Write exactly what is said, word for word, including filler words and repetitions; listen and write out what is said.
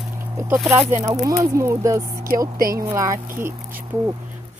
Eu tô trazendo algumas mudas que eu tenho lá que, tipo,